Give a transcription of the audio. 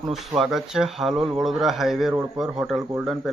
આપનું સ્વાગત છે. હાલોલ વડોદરા હાઈવે રોડ પર હોટલ ગોલ્ડન.